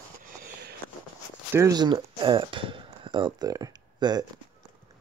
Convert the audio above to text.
There's an app out there that